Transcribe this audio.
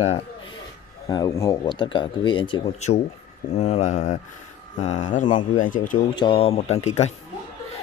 Là ủng hộ của tất cả quý vị anh chị cô chú, cũng là rất mong quý vị anh chị cô chú cho một đăng ký kênh.